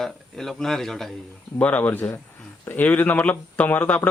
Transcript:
એ લોકોના રિઝલ્ટ આવી ગયું. બરાબર છે. તો એવી રીતના મતલબ તમારો તો આપણે.